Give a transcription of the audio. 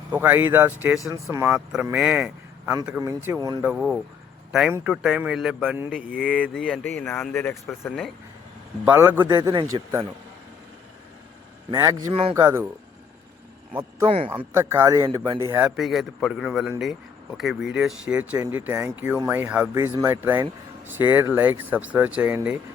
ఒక 5-6 స్టేషన్స్ మాత్రమే, అంతకు మించి ఉండవు. Time to time వెళ్ళే బండి ఏది అంటే ఈ నాందేడ్ ఎక్స్ప్రెస్ అని బల్లగుద్ది అయితే నేను చెప్తాను. మ్యాక్సిమం కాదు, మొత్తం అంతా ఖాళీ అండి బండి. హ్యాపీగా అయితే పడుకుని వెళ్ళండి. Okay, video share చేయండి. Thank you. My hub is my train. Share, like, subscribe చేయండి.